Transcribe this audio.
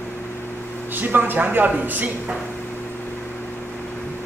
西方强调理性。